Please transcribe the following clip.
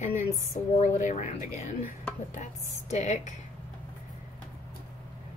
And then swirl it around again with that stick.